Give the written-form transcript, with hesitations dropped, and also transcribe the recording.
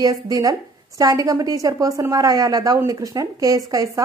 S Dinal, standing committee ചെയർപേഴ്സൺമാരായ Latha Unnikrishnan, KS. കൈസ,